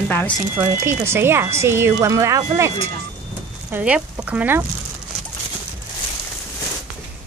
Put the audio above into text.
Embarrassing for other people. So yeah, I'll see you when we're out the lift. There we go, we're coming out.